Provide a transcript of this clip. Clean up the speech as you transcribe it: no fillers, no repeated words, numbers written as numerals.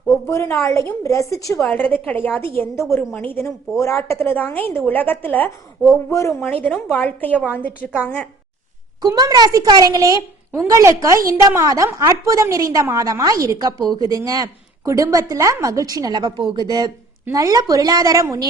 ஒவ்வொரு நாளையும் ரசிச்சு வாழ்றது கிடையாது எந்த ஒரு மனிதனும். போராட்டத்துல தாங்க இந்த உலகத்துல ஒவ்வொரு மனிதனும் வாழ்க்கைய வாழ்ந்துட்டு இருக்காங்க. கும்பம் ராசிக்காரங்களே, உங்களுக்கு இந்த மாதம் அற்புதம் நிறைந்த மாதமா இருக்க போகுதுங்க. குடும்பத்துல மகிழ்ச்சி நிலவ போகுது. நல்ல பொருளாதார முன்னேற்றம்.